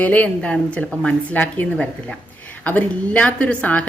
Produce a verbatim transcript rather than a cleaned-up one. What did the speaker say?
വില എന്താണെന്ന് ചിലപ്പോൾ മനസ്സിലാക്കിയെന്ന് വരത്തില്ല. അവരില്ലാത്തൊരു സാഹചര്യം.